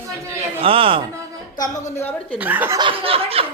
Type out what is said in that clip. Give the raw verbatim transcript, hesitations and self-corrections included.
ఆ. కమ్మగుంది కాబట్టి తిన్నా.